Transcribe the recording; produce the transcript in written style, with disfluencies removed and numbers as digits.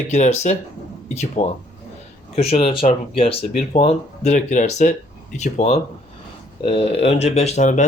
Girerse 2 puan. Köşelere çarpıp girerse 1 puan. Direkt girerse 2 puan. Önce 5 tane ben.